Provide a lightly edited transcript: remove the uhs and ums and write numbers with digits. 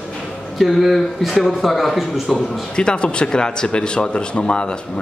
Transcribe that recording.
Και πιστεύω ότι θα κατακτήσουμε τους στόχους μας. Τι ήταν αυτό που σε κράτησε περισσότερο στην ομάδα, ας πούμε;